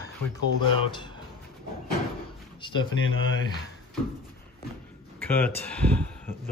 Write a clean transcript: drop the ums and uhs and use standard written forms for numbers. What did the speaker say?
We pulled out, Stephanie and I cut.